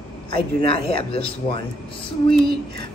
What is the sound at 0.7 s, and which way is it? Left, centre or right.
Speech, centre.